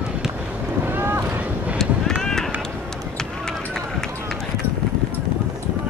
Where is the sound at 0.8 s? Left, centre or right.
Right.